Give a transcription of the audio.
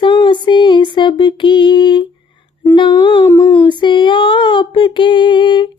सांसें सबकी नाम से आपके।